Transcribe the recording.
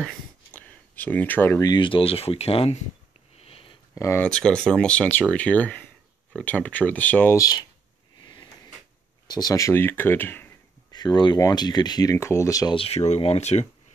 So we can try to reuse those if we can. It's got a thermal sensor right here for the temperature of the cells. So essentially you could, if you really wanted, you could heat and cool the cells if you really wanted to.